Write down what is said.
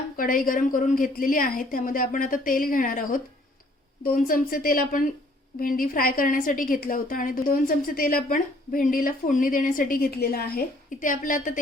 कढई गरम करून घेतलेली आहे. त्यामध्ये आपण आता तेल घेणार आहोत. 2 चमचे तेल आपण भेंडी फ्राय करण्यासाठी घेतला होता आणि 2 चमचे तेल आपण भेंडीला फोडणी देण्यासाठी घेतलेलं आहे. इथे आपलं आता